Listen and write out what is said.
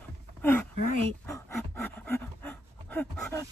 All right.